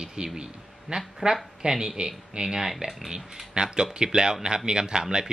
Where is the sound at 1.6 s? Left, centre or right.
Right.